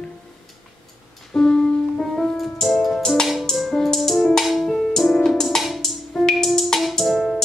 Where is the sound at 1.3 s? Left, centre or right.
Centre.